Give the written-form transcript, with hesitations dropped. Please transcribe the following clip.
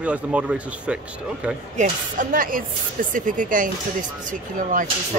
Realise the moderator's fixed. Okay. Yes, and that is specific again for this particular item. So